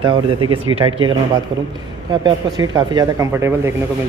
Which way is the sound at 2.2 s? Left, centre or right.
Centre.